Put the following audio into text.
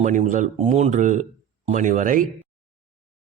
மணி முதல் 3 மணி வரை.